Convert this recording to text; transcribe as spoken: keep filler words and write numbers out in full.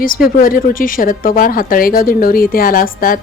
वीस फेब्रुवारी रोजी शरद पवार हा तळेगाव दिंडोरी येथे आला असता.